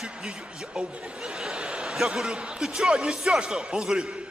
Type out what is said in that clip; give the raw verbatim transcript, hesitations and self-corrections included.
Чуть не... Я, я говорю, ты что несешь-то? Он говорит,